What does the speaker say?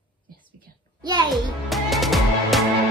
Yes, we can. Yay!